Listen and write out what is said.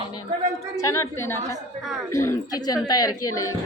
छान वाटतंय ना आता? किचन तयार केलंय.